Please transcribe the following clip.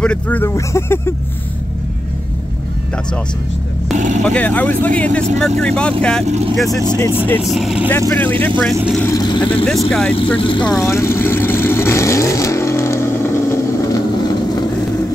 Put it through the wind. That's awesome. Okay, I was looking at this Mercury Bobcat because it's definitely different. And then this guy turns his car on.